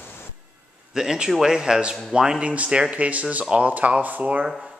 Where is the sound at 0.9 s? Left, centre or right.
Centre.